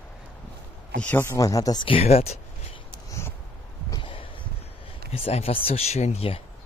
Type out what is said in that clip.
Ich hoffe, man hat das gehört. Ist einfach so schön hier.